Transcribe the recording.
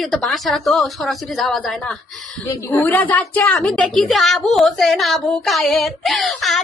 তো বাসারা তো সরাসরি যাওয়া যায় না, ঘুরে যাচ্ছে। আমি দেখি যে আবু হোসেন, আবু কায়ের। আর।